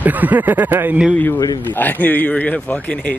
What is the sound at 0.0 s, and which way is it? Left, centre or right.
Speech, right.